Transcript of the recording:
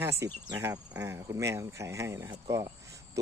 50นะครับคุณแม่ขายให้นะครับ ก็